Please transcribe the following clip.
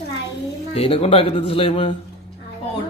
ഇതിനെ കൊണ്ടാക്കുന്നത് സ്ലൈമ്.